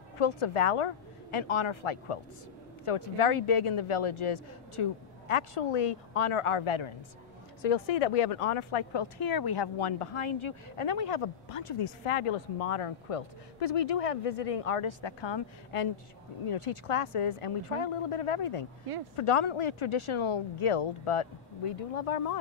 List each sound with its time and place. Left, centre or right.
0.2 s speech: left
7.6 s speech: left
9.2 s speech: left
9.8 s speech: left
15.7 s speech: left